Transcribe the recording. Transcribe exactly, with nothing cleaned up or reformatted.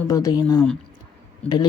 பார்த்தீங்கன்னா டெல்லி.